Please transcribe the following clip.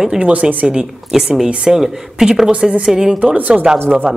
De você inserir esse e-mail e senha, pedir para vocês inserirem todos os seus dados novamente.